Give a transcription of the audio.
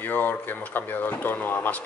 York, hemos cambiado el tono a más.